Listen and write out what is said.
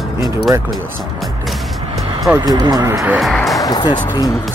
indirectly or something like that. Or get one of the defense teams.